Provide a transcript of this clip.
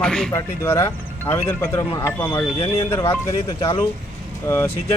આદમી party દ્વારા આવેદનપત્ર આપવામાં આવ્યું. જેની અંદર વાત કરીએ તો ચાલુ સિઝન.